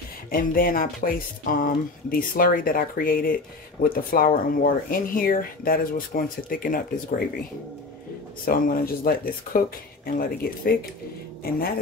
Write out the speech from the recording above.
And then I placed the slurry that I created with the flour and water in here. That is what's going to thicken up this gravy. So I'm going to just let this cook and let it get thick. And that